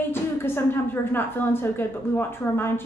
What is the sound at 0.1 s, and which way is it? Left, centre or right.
A woman's voice, left.